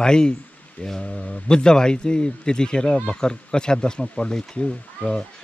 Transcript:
भाइ बुद्ध भाइ चाहिँ त्यतिखेर भर्खर कक्षा 10मा पढ्दै थियो र।